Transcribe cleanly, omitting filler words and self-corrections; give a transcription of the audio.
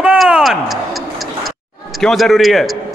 Come on! क्यों जरूरी है?